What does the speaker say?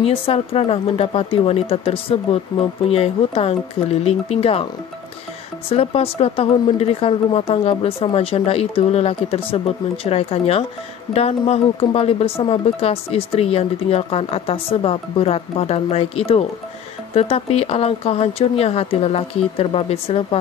Menyesal kerana mendapati wanita tersebut mempunyai hutang keliling pinggang. Selepas 2 tahun mendirikan rumah tangga bersama janda itu, lelaki tersebut menceraikannya dan mahu kembali bersama bekas isteri yang ditinggalkan atas sebab berat badan naik itu. Tetapi alangkah hancurnya hati lelaki terbabit selepas